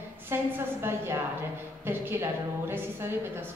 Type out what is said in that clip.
Senza sbagliare, perché l'errore si sarebbe trasformato.